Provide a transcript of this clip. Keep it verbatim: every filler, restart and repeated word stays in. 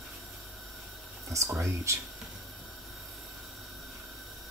That's great.